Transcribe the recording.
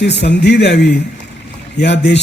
संधी द्यावी या देश.